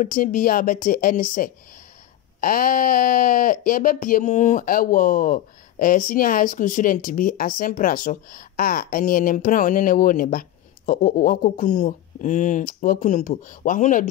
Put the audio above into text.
Te bi a wobɛte ne sɛ yɛbɛpie mu wɔ senior high school student bi asempra so a ɛneɛ ne mpena a ɔne ne wo ne ba wakɔku noɔ, waku no mpo wahono.